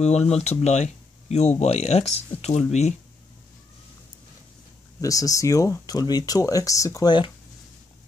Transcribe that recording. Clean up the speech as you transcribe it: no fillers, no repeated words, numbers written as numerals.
We will multiply u by x. It will be, this is u, it will be 2x square.